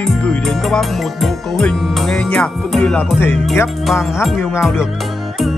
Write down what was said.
Gửi đến các bác một bộ cấu hình nghe nhạc cũng như là có thể ghép vang hát nghêu ngao được.